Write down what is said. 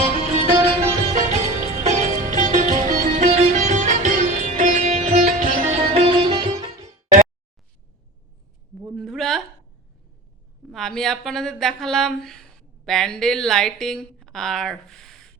বন্ধুরা, আমি আপনাদের দেখালাম প্যান্ডেল লাইটিং আর।